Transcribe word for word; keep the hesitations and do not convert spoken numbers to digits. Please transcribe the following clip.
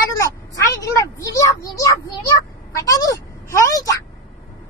मालूम है, सारे दिन भर video video video, पता नहीं है ही क्या।